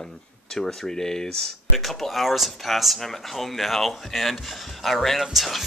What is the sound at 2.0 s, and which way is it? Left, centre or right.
Speech, centre.